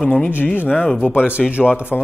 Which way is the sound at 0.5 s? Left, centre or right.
Left.